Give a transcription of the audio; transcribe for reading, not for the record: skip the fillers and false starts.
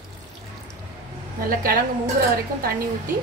நல்லா கிழங்கு முங்குற வரைக்கும் தண்ணி ஊற்றி.